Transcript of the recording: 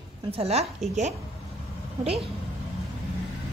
ಒಂದ್ಸಲ ಹೀಗೆ ನೋಡಿ.